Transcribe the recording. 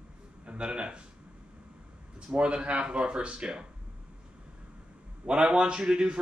and then an F. It's more than half of our first scale. What I want you to do for